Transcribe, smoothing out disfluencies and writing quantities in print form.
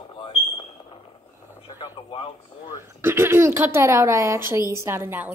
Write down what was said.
Check out the wild boars. Cut that out. I actually, it's not an alligator.